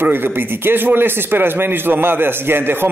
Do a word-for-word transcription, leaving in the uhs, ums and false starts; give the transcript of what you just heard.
Προειδοποιητικές βολές της περασμένης εβδομάδας για ενδεχόμενο.